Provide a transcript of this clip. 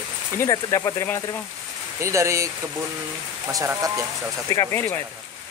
Ini dapat dari mana tadi, Bang? Ini dari kebun masyarakat ya, salah satu. Pick up-nya di mana itu?